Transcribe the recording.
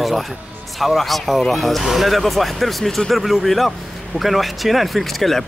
صحة وراحة. صحة وراحة. حنا دابا في واحد الدرب سميتو درب لوبيلا، وكان واحد ال terrain فين كنت كنلعب.